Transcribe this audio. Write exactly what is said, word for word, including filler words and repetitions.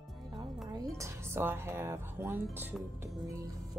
All right, so I have one, two, three,